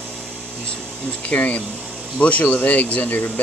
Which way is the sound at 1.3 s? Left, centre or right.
Left.